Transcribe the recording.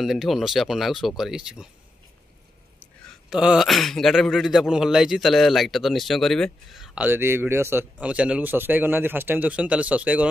ଦେନ୍ ownership ଆପଣଙ୍କ ନାଁକୁ show କରିଯିବ। ତ ଗାଡ଼ିର ଭିଡ଼ିଓ ଯଦି ଆପଣଙ୍କୁ ଭଲ ଲାଗିଛି, ତାହେଲେ ଲାଇକ୍ଟା ତ ନିଶ୍ଚୟ କରିବେ। ଆଉ ଯଦି ଭିଡ଼ିଓ ଆମ ଚ୍ୟାନେଲକୁ ସବସ୍କ୍ରାଇବ୍ କରିନାହାନ୍ତି, ଫାର୍ଷ୍ଟ ଟାଇମ୍ ଦେଖୁଛନ୍ତି, ତାହେଲେ ସବସ୍କ୍ରାଇବ୍ କରନ୍ତୁ।